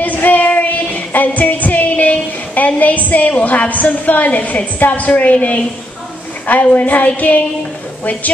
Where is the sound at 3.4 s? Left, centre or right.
Left.